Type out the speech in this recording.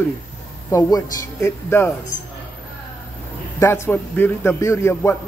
For which it does. That's what the beauty of what